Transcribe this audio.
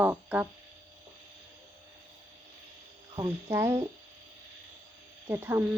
กับของใจ๊ จะทำ